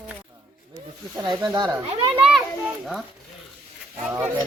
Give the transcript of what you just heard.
మీ discussion అయిపోయిందా? Okay.